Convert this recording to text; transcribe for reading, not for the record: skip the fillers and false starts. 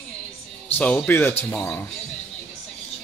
So we'll be there tomorrow.